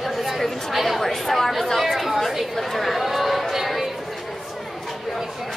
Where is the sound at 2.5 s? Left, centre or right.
Centre.